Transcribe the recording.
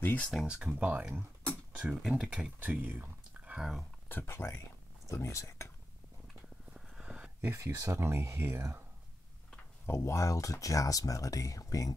These things combine to indicate to you how to play the music. If you suddenly hear a wild jazz melody being